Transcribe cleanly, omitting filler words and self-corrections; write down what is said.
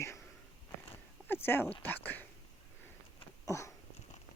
А це отак. О.